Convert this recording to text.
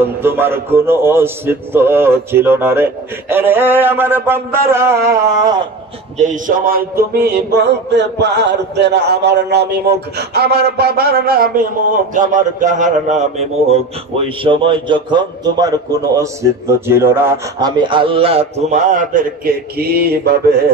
তোমার কোনো অস্তিত্ব ছিল না রে। এরে আমার বান্দারা, যেই সময় তুমি বলতে পারতে না আমার নামে মুখ, আমার বাবার নামে মুখ, আমার কাহার নামে মুখ, ওই সময় যখন তোমার কোনো অস্তিত্ব ছিল না, আমি আল্লাহ তোমাদেরকে কিভাবে